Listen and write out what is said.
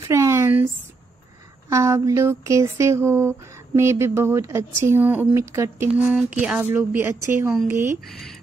Friends, आप लोग कैसे हो? मैं भी बहुत अच्छी हूँ। उम्मीद करती हूँ कि आप लोग भी अच्छे होंगे।